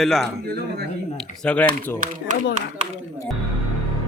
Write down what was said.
सगळ्यांचो.